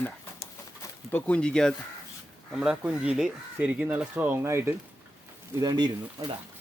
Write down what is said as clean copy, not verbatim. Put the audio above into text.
ഇപ്പോൾ കുഞ്ചിക്കകത്ത് നമ്മുടെ കുഞ്ചിയിൽ ശരിക്കും നല്ല സ്ട്രോങ് ആയിട്ട് ഇതാണ്ടിരുന്നു കേട്ടാ.